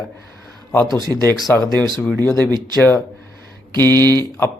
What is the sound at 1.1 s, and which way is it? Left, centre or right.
Speech, left.